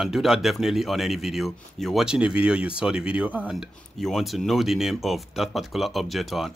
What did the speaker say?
And do that definitely on any video. You're watching a video, you saw the video, and you want to know the name of that particular object or an